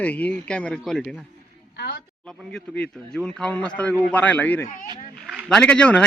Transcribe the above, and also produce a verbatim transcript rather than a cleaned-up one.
ही कॅमेराची quality ना. तुला पण घेतो की इथं जेवण खाऊन मस्त उभा राहिला रे. झाली का जेवण?